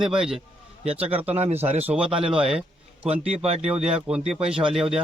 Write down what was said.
नाही पाहिजे. याच्याकरता आम्ही सारे सोबत आलेलो आहे. कोणतीही पार्टी येऊ द्या, कोणतीही पैसेवाले येऊ द्या.